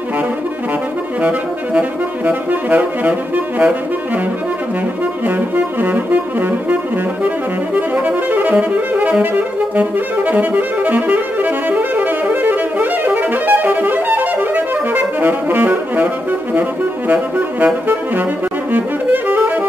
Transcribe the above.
(no speech)